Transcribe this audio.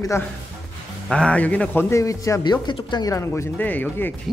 아, 여기는 건대에 위치한 미어캣 족장이라는 곳인데 여기에.